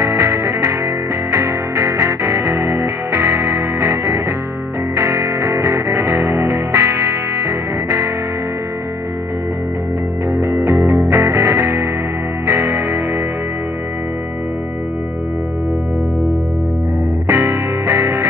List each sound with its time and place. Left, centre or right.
0.0 s music: right
2.0 s music: right
10.3 s music: right
17.3 s music: right